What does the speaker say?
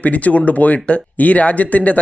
പിരിച്ചുകൊണ്ടുപോയിട്ട് ഈ രാജ്യത്തിന്റെ